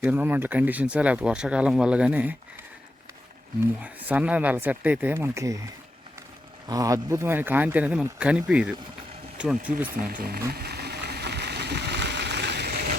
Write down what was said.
Environmental కండిషన్సా లేకపోతే వర్షాకాలం వల్ల కానీ సన్ అలా సెట్ అయితే మనకి ఆ అద్భుతమైన కాంతి అనేది మనకు కనిపించదు. చూడండి, చూపిస్తున్నాను చూడండి.